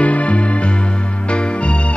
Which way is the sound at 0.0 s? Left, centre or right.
Left.